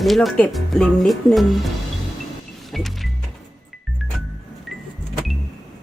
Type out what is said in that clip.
นี่เราเก็บริมนิดนึง